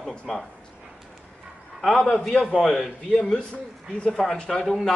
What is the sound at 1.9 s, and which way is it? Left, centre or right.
Speech, centre.